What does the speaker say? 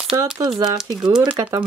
Co to za figurka tam